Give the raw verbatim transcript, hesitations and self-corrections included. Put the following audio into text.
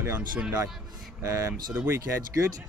On Sunday. Um, so the week ahead's good.